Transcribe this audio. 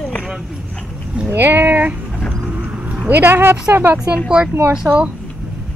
Yeah. We don't have Starbucks in Portmore, so.